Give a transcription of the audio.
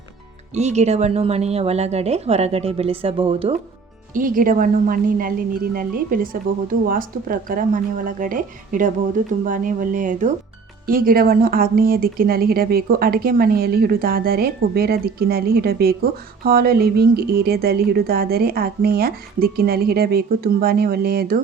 ಈ ಗಿಡವನ್ನು ಮನೆಯ ಒಳಗಡೆ ಹೊರಗಡೆ ಬೆಳೆಸಬಹುದು. ಈ ಗಿಡವನ್ನು ಮಣ್ಣಿನಲ್ಲಿ, ನೀರಿನಲ್ಲಿ ಬೆಳೆಸಬಹುದು. ವಾಸ್ತು ಪ್ರಕಾರ ಮನೆ ಒಳಗಡೆ ಇಡಬಹುದು, ತುಂಬಾ ಒಳ್ಳೆಯದು. ಈ ಗಿಡವನ್ನು ಆಗ್ನೇಯ ದಿಕ್ಕಿನಲ್ಲಿ ಇಡಬೇಕು. ಅಡುಗೆ ಮನೆಯಲ್ಲಿ ಇಡುವುದಾದರೆ ಕುಬೇರ ದಿಕ್ಕಿನಲ್ಲಿ ಇಡಬೇಕು. ಹಾಲು, ಲಿವಿಂಗ್ ಏರಿಯಾದಲ್ಲಿ ಇಡುವುದಾದರೆ ಆಗ್ನೇಯ ದಿಕ್ಕಿನಲ್ಲಿ ಇಡಬೇಕು, ತುಂಬಾ ಒಳ್ಳೆಯದು.